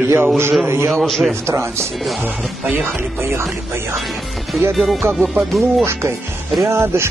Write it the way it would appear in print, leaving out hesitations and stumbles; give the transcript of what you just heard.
Я уже в трансе, да. Поехали, поехали, поехали. Я беру как бы под ложкой, рядышком.